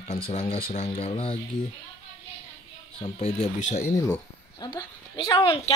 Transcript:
Makan serangga-serangga lagi. Sampai dia bisa ini loh. Apa? Bisa loncat.